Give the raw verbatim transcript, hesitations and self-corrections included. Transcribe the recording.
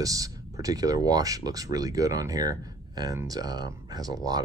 This particular wash looks really good on here and um, has a lot